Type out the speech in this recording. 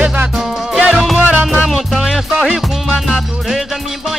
Quero morar na montanha, sorrir com a natureza, me banhar.